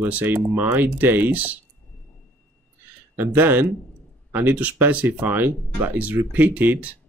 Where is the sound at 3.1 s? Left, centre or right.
Right.